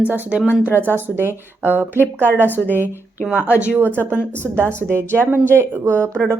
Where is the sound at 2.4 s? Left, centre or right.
Left.